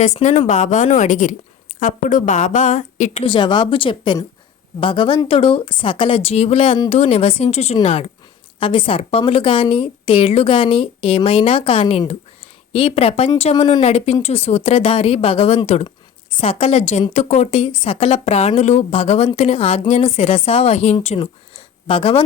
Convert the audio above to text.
ప్రశ్నను బాబాను అడిగిరి. అప్పుడు బాబా ఇట్లు జవాబు చెప్పెను. భగవంతుడు సకల జీవుల అందు నివసించుచున్నాడు. అవి సర్పములు గాని తేళ్లు గాని ఏమైనా కానిండు. ఈ ప్రపంచమును నడిపించు సూత్రధారి భగవంతుడు. సకల జంతుకోటి సకల ప్రాణులు భగవంతుని ఆజ్ఞను శిరసా వహించును.